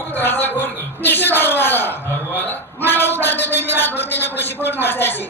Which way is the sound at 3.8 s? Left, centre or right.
Left.